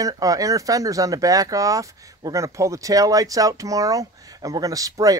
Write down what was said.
inner fenders on the back off. We're going to pull the tail lights out tomorrow, and we're going to spray